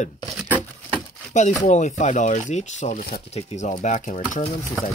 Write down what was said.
But these were only $5 each, so I'll just have to take these all back and return them since I